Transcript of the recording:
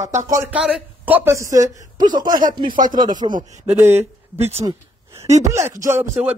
Matter, carry call person say, "Please come help me fight Red of Lemon." They dey beat me. E be like Joy wey be say wey.